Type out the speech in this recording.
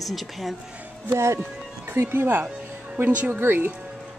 In Japan that creep you out. Wouldn't you agree?